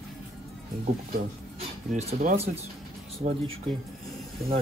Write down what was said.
Губка 220 с водичкой.